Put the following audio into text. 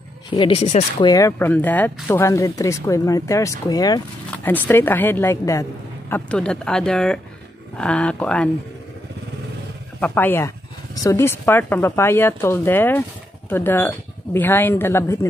Here, this is a square from that 203 square meter square, and straight ahead like that up to that other kuan papaya. So this part from papaya to there to the behind the labhit.